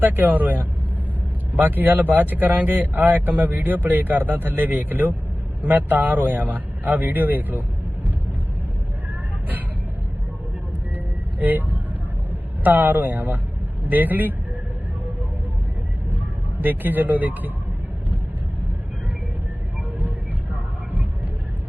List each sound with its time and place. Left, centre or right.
0.0 s speech: right
10.9 s vehicle: right
12.6 s speech: right
16.6 s speech: right
20.0 s vehicle: right